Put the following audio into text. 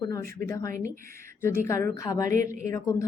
কোনো অসুবিধা হয়নি। যদি কারোর খাবারের এরকম।